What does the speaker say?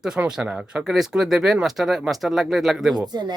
তো সমস্যা না, সরকারি স্কুলে দেবেন, মাস্টার মাস্টার লাগলে দেবো।